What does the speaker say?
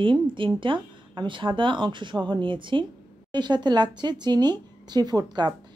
ডিম 3টা আমি সাদা অংশ সহ নিয়েছি। এর সাথে লাগছে চিনি 3/4 কাপ।